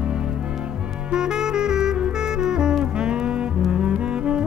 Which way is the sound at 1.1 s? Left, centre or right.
Centre.